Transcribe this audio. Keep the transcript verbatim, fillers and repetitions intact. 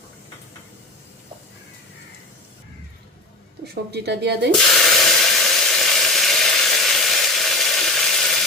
তো সবজিটা দিয়া দেই।